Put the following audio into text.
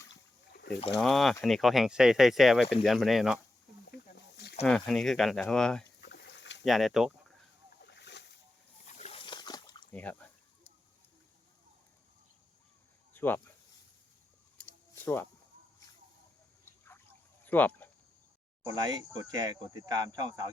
ถือปะเนาะอันนี้เขาแหงใส่แซ่ไว้เป็นเดือนพอนี้เนาะ เอออันนี้คือกันแต่ว่า อย่าได้ตก นี่ครับ สวบ สวบ สวบ กดไลค์ กดแชร์ กดติดตามช่องสาว